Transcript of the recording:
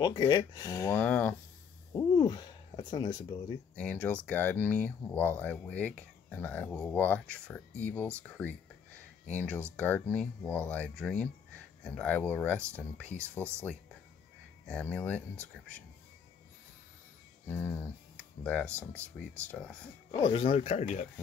Okay. Wow. Ooh, that's a nice ability. Angels guide me while I wake, and I will watch for evil's creep. Angels guard me while I dream, and I will rest in peaceful sleep. Amulet inscription. That's some sweet stuff. Oh, there's another card yet.